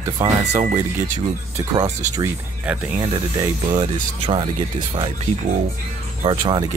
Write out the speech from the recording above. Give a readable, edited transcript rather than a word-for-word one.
To find some way to get you to cross the street. At the end of the day, Bud is trying to get this fight. People are trying to get.